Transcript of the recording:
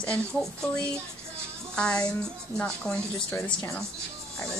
And hopefully I'm not going to destroy this channel. I really